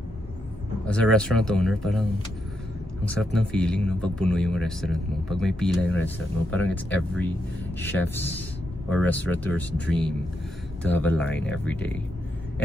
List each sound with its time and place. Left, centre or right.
0.8 s speech: centre
3.1 s speech: centre